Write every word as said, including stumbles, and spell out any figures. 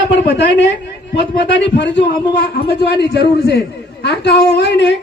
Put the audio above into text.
પણ બધાને પોતપોતાની ફરજો સમજવાની જરૂર છે. આકાઓ હોય ને.